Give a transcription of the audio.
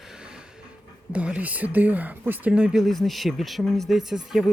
Далі сюди постільної білизни ще більше, мені здається, з'явилося.